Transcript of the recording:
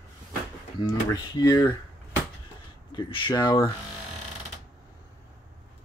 And over here, get your shower.